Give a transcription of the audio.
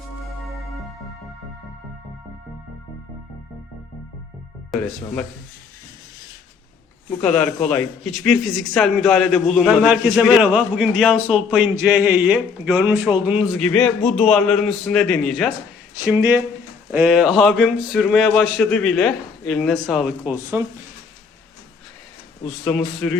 Resmen bak. Bu kadar kolay. Hiçbir fiziksel müdahalede bulunmadık. Herkese merhaba. Bugün Diansol Pay'ın CH'yi görmüş olduğunuz gibi bu duvarların üstünde deneyeceğiz. Şimdi abim sürmeye başladı bile. Eline sağlık olsun. Ustamız sürüyor.